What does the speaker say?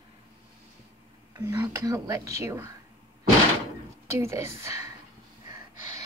I'm not gonna let you do this.